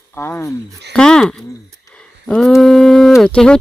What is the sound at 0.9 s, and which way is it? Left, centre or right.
Speech, centre.